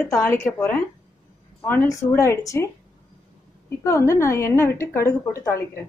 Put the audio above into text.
தாளிக்க போகிறேன். வானல் சூடாயிடுச்சு. இப்போ வந்து நான் எண்ணெய் விட்டு கடுகு போட்டு தாளிக்கிறேன்.